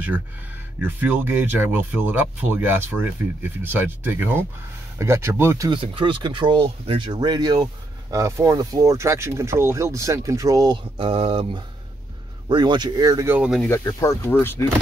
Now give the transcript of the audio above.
Your fuel gauge. I will fill it up full of gas for you if you decide to take it home. I got your Bluetooth and cruise control. There's your radio, four on the floor, traction control, hill descent control, where you want your air to go, and then you got your park, reverse, neutral.